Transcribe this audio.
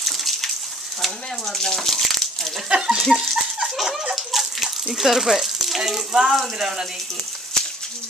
మనమే పోద్దామని. నీకు సరిపోయి. అది బాగుంది రమణ నీకు.